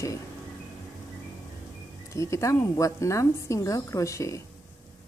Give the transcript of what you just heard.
Jadi kita membuat 6 single crochet.